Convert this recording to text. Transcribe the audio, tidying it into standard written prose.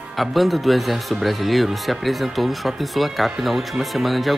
A banda do Exército Brasileiro se apresentou no Shopping Sulacap na última semana de agosto.